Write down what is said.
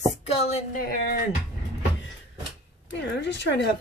Skull in there. And, you know, just trying to have